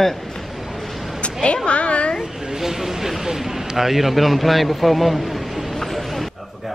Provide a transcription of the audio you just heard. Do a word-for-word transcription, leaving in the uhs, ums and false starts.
And mine. Uh, you done been on the plane before, Mama? I forgot.